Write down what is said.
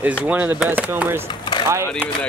Is one of the best filmers. Not even that.